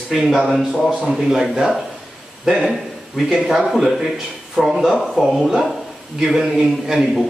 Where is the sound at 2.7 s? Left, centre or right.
Centre.